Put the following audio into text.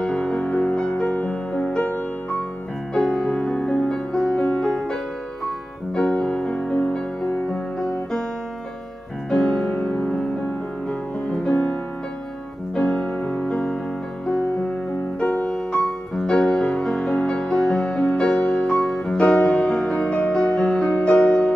(no speech)